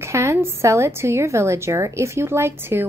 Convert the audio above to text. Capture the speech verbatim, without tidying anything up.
You can sell it to your villager if you'd like to.